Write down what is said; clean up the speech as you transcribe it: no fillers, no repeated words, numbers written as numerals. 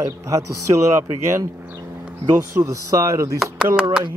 I had to seal it up again. It goes through the side of this pillar right here.